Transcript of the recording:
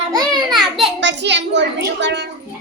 પછી એમ ગોળ મીઠું કરવાનું.